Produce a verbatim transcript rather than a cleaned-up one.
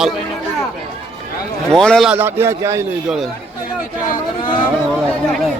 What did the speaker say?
વણેલા ગાંઠિયા ક્યાંય નહીં જડે.